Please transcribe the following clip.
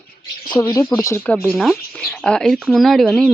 So video பிடிச்சிருக்கு அப்படின்னா இதுக்கு முன்னாடி வந்து.